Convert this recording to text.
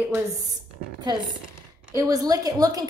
It was because it was looking